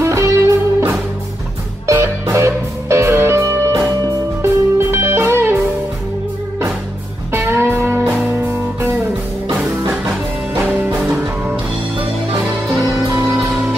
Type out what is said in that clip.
(no speech)